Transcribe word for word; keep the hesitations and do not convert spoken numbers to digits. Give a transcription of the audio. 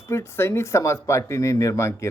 व्यासपीठ सैनिक समाज पार्टीने निर्माण केलं.